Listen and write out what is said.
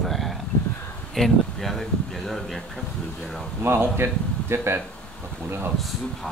In 别个别个别 มา 6 7 7 8 กระปุกนะครับ 司。